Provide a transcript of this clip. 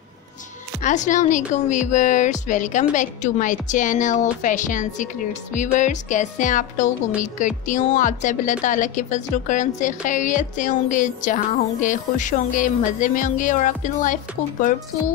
अस्सलाम वालेकुम viewers, welcome back to my channel Fashion Secrets। Viewers, कैसे हैं आप लोग? उम्मीद करती हूँ आप सब अल्लाह ताला के फ़ज़ल करम से खैरियत से होंगे, जहाँ होंगे खुश होंगे, मज़े में होंगे और अपनी लाइफ को भरपूर।